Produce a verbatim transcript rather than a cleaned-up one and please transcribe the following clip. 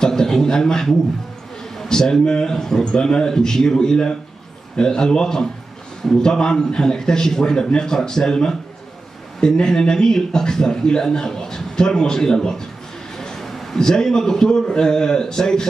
قد تكون المحبوب. سلمى ربما تشير إلى الوطن، وطبعا هنكتشف وإحنا بنقرأ سلمى إن إحنا نميل أكثر إلى أنها الوطن، ترمز إلى الوطن. زي ما الدكتور سيد.